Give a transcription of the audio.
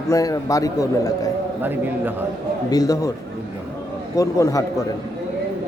আপনার বাড়ি কোন এলাকায়? বাড়ি বিলদহর। বিলদহর। বিলদহর। কোন কোন হাট করেন?